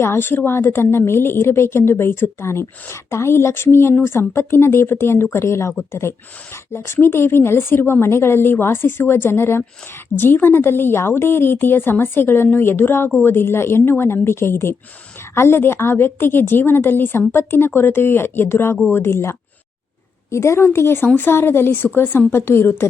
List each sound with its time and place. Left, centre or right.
0.0 s a woman's voice: left